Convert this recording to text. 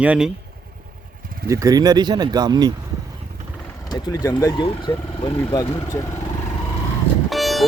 અહીંયાની જે ગ્રીનરી છે ને ગામની, એકચ્યુઅલી જંગલ જેવું જ છે, વન વિભાગનું જ છે. બહુ.